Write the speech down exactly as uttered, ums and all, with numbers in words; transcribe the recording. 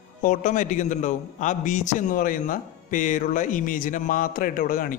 Automatic എന്തുണ്ടാവും, ആ beach എന്ന് പറയുന്ന പേരുള്ള ഇമേജിനെ മാത്രമായിട്ട് അവിടെ കാണിക്കും.